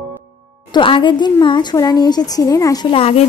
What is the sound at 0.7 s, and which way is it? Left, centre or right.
A woman's voice, left.